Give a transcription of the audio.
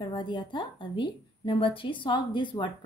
करवा दिया था अभी। Number 3, solve this word.